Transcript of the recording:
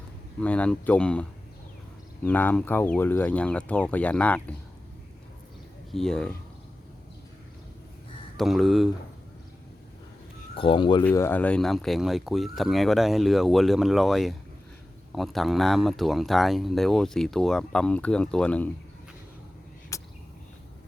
ไม่นั้นจม น้ำเข้าหัวเรือยังกระท่อพญานาค เฮีย ต้องรื้อ ของหัวเรืออะไรน้ำแข็งอะไรคุยทำไงก็ได้ให้เรือหัวเรือมันลอย เอาถังน้ำมาถ่วงท้ายไดโอสี่ตัวปั๊มเครื่องตัวหนึ่ง